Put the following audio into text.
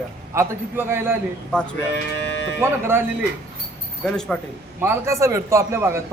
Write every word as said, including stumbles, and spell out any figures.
आता किती वेळा गायला आले? पाचव्या. तर कोणाकडे आलेले? गणेश पाटील. माल कसा भेटतो आपल्या भागात?